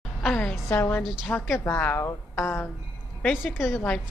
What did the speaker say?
Alright, so I wanted to talk about basically life.